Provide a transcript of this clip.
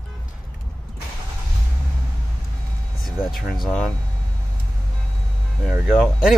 Let's see if that turns on. There we go. Anyway.